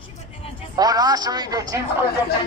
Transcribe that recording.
Orașului de 15.